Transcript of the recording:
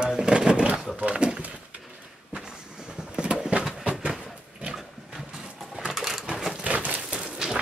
Stuff up.